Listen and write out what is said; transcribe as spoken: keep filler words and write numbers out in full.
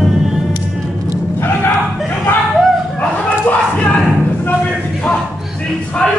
小队长，警察，把他们抓起来！可是那边有警察，警察。